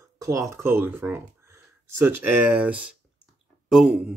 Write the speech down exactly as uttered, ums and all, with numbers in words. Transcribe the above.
cloth clothing from, such as, boom.